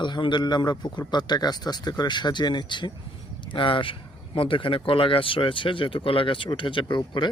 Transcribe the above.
আলহামদুলিল্লাহ আমরা পুকুর পাড়টাকে আস্তে আস্তে করে সাজিয়ে নিচ্ছি। আর মধ্যেখানে কলা গাছ রয়েছে, যেহেতু কলা গাছ উঠে যাবে উপরে।